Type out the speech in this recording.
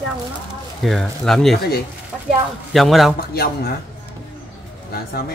Dạ, làm gì? Cái gì? Bắt dông. Dông ở đâu? Bắt dông hả? Là sao mấy?